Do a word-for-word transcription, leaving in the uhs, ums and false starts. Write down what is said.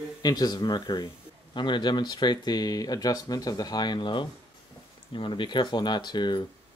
Inches of mercury. I'm going to demonstrate the adjustment of the high and low. You want to be careful not to